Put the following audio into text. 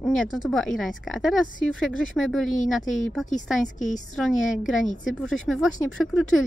Nie, to była irańska. A teraz już jak żeśmy byli na tej pakistańskiej stronie granicy, bo żeśmy właśnie przekroczyli.